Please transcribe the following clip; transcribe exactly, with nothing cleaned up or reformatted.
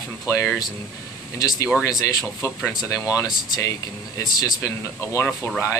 And players and, and just the organizational footprints that they want us to take. And it's just been a wonderful ride.